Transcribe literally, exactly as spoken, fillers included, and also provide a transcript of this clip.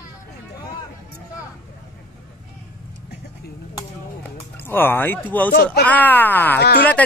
Wah, itu baru. Ah, itulah tadi.